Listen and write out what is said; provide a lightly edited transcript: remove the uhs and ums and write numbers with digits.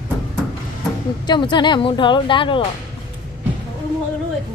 Cho một thằng này muốn thó lúc đá đâu rồi.